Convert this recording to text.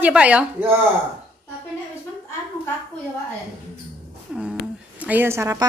Ya, Pak ya. Ya. Tapi nek wis anu kaku ya, Pak ya. Ayo sarapan.